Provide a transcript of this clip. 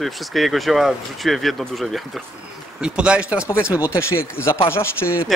Wszystkie jego zioła wrzuciłem w jedno duże wiadro. I podajesz teraz, powiedzmy, bo też je zaparzasz, czy...